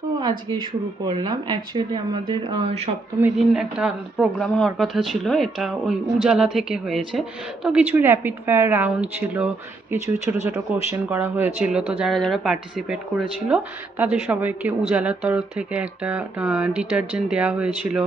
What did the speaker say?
তো আজকে শুরু করলাম। অ্যাকচুয়ালি আমাদের সপ্তমী দিন একটা প্রোগ্রাম হওয়ার কথা ছিল, এটা ওই উজালা থেকে হয়েছে। তো কিছু rapid fire round ছিল, কিছু ছোট ছোট কোশ্চেন করা হয়েছিল। তো যারা যারা পার্টিসিপেট করেছিল তাদের সবাইকে উজালার তরফ থেকে একটা ডিটারজেন্ট দেওয়া হয়েছিল।